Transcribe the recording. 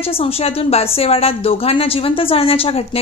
संशयातून बारसेवाडात दोघांना जिवंत जाळण्याच्या घटनेत.